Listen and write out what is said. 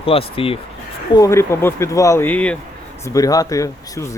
Класти їх в погріб або в підвал і зберігати всю зиму.